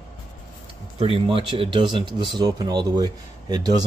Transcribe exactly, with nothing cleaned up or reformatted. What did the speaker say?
Pretty much it doesn't, this is open all the way, it doesn't.